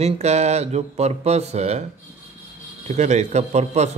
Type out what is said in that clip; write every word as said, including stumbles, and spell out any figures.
का जो पर्पस है, ठीक है ना, इसका पर्पस।